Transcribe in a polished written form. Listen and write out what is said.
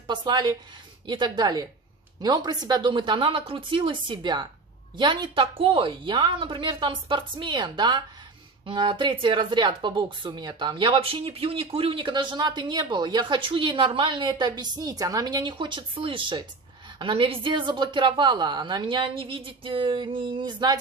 Послали и так далее. И он про себя думает, она накрутила себя. Я не такой, я, например, там спортсмен, да, третий разряд по боксу у меня там. Я вообще не пью, не курю, никогда женатый не был. Я хочу ей нормально это объяснить, она меня не хочет слышать. Она меня везде заблокировала, она меня не видит, не знать.